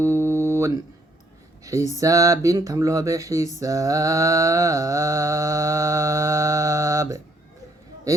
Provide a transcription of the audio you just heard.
হিসাবিন থামলে হবে হিসাব। এই।